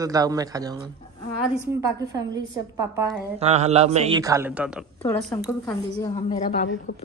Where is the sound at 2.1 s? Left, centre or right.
Centre.